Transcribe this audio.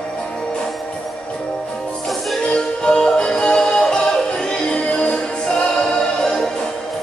'Cause this is more than love I feel inside.